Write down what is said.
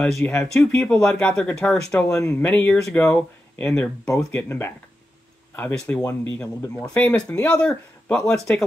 You have two people that got their guitars stolen many years ago, and they're both getting them back. Obviously, one being a little bit more famous than the other, but let's take a